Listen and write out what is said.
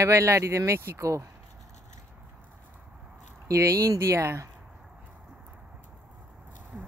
Ahí va el Ari de México. Y de India.